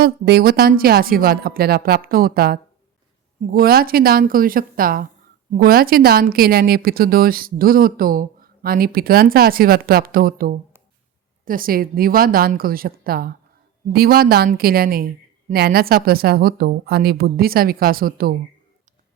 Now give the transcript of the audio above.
देवतांचे आशीर्वाद आपल्याला प्राप्त होतात. गुळाचे दान करू शकता. गुळाचे दान केल्याने पितृदोष दूर होतो आणि पितरांचा आशीर्वाद प्राप्त होतो. तसेच दिवा दान करू शकता. दिवा दान केल्याने ज्ञानाचा प्रसार होतो आणि बुद्धीचा विकास होतो.